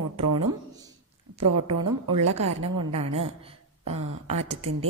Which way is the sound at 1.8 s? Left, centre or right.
Right.